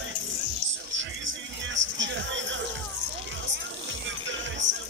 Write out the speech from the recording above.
Все в жизни не случайно, просто попытайся.